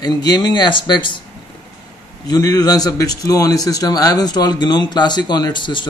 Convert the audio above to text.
In gaming aspects, Unity runs a bit slow on his system. I have installed GNOME Classic on its system.